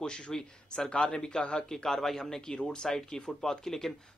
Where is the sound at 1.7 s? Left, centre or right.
Centre.